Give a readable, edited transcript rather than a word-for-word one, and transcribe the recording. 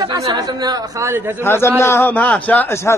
هزمنا خالد، هزمناهم. ها اشهد.